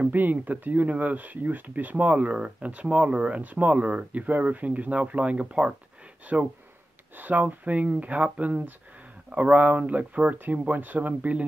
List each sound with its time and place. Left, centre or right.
0.1 s speech: right